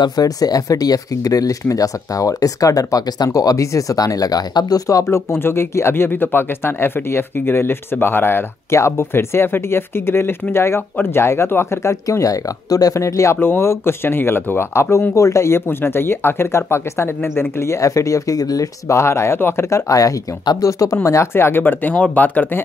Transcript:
फिर से FATF की ग्रे लिस्ट में जा सकता है और इसका डर पाकिस्तान को अभी से सताने लगा है। अब दोस्तों आप लोग पूछोगे कि अभी अभी तो पाकिस्तान FATF की ग्रे लिस्ट से बाहर आया था, क्या अब वो फिर से FATF की ग्रे लिस्ट में जाएगा, और जाएगा तो आखिरकार क्यों जाएगा? तो डेफिनेटली आप लोगों का क्वेश्चन ही गलत होगा। आप लोगों को उल्टा ये पूछना चाहिए आखिरकार पाकिस्तान इतने दिन के लिए FATF की ग्रे लिस्ट से बाहर आया तो आखिरकार आया ही क्यों। अब दोस्तों अपन मजाक से आगे बढ़ते हैं और बात करते हैं।